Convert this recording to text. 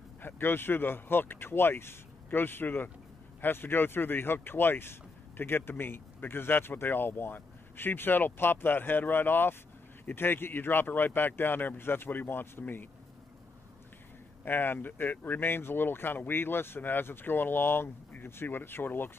Goes through the hook twice, has to go through the hook twice to get the meat, because that's what they all want. Sheepshead will pop that head right off. You take it, you drop it right back down there because that's what he wants to meat. And it remains a little kind of weedless, and as it's going along, you can see what it sort of looks